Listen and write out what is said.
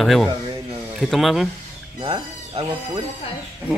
Café, vos. ¿Qué tomás, vos? Nada, agua pura.